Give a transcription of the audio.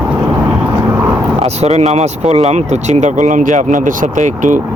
আসরের নামাজ পড়লাম, তো চিন্তা করলাম যে আপনাদের সাথে একটু